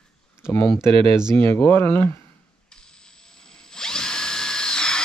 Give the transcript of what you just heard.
Tomar um tererezinho agora, né?